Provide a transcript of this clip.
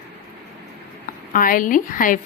ఆయిల్ని హై